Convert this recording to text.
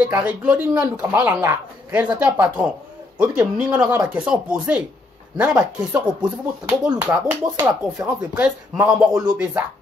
Carré Glodi Ngandu, kamala nga réalisateur patron, oyebi ke moninga no aza na baquestion opposé, na baquestion kopose, boluka bosala conférence de presse, makambo ya koloba eza.